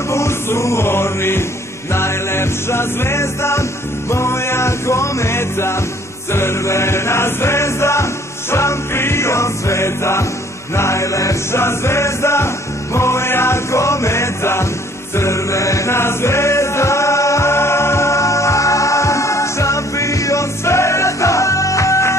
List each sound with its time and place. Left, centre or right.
0.1 s music: left
6.3 s chant: left
10.8 s music: left